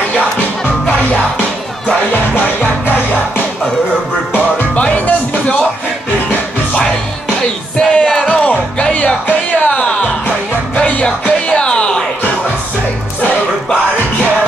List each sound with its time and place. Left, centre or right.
4.7 s music: left
7.8 s music: centre